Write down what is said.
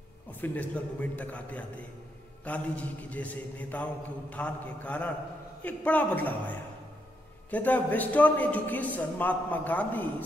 और फिर national movement तक आते आते गांधी जी के जैसे नेताओं के उत्थान के कारण एक बड़ा बदलाव आया। कहता है, western education Mahatma Gandhi.